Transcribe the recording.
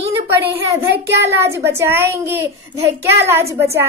पड़े हैं, वह क्या लाज बचाएंगे, वह क्या लाज बचाएंगे।